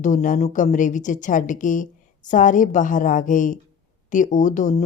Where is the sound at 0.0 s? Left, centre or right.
Left.